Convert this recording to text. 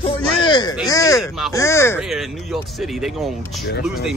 Like, they made my whole career in New York City. They gonna lose their